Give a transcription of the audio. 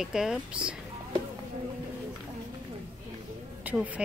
Jacobs, Too Faced.